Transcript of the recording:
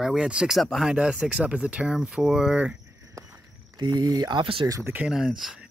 All right, we had 6 up behind us. 6 up is the term for the officers with the canines.